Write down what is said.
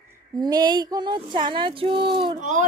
নেই কোনো চানাচুর।